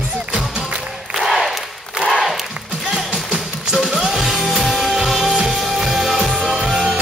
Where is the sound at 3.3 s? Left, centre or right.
Centre.